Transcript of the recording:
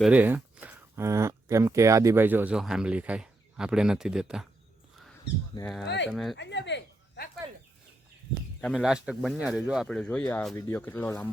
કરે, કેમ કે આદિભાઈ જો જો આંબલી ખાય, આપણે નથી દેતા. ને તમે લાસ્ટ તક બન્યા રહેજો. આપણે જોઈએ આ વિડીયો કેટલો લાંબો.